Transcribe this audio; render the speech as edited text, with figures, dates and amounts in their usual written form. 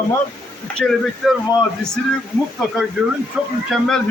Zaman bu Kelebekler Vadisi'ni mutlaka görün. Çok mükemmel bir